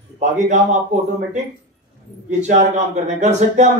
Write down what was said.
बाकी काम आपको ऑटोमेटिक। ये चार काम करने कर सकते हैं हम।